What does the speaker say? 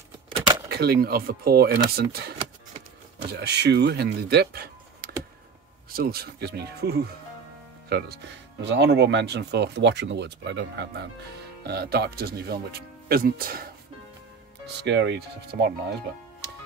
Killing of the Poor Innocent. Was it a shoe in the dip? Still gives me, so it is. There's an honourable mention for The Watcher in the Woods, but I don't have that. Dark Disney film, which isn't scary to modernise, but.